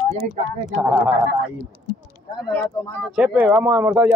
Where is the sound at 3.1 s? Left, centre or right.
Centre.